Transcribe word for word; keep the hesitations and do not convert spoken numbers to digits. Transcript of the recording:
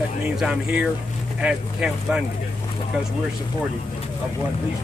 That means I'm here at Camp Bundy because we're supportive of what these